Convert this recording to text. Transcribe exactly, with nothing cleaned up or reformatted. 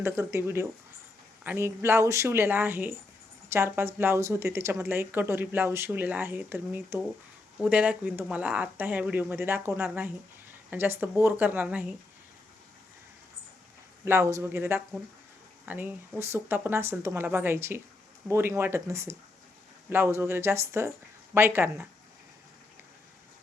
करते व्हिडिओ. आणि एक ब्लाऊज शिवलेला आहे, चार पाच ब्लाऊज होते, त्याच्यामधला एक कटोरी ब्लाऊज शिवलेला आहे, तर मी तो उद्या दाखवीन तुम्हाला. आत्ता ह्या व्हिडिओमध्ये दाखवणार नाही आणि जास्त बोर करणार नाही ब्लाऊज वगैरे दाखवून. आणि उत्सुकता पण असेल तुम्हाला बघायची, बोरिंग वाटत नसेल ब्लाऊज वगैरे जास्त बायकांना.